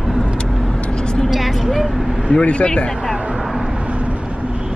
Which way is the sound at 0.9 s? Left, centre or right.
Left.